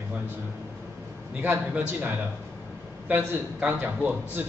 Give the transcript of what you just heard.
关系。你看有没有进来了？但是刚刚讲过字。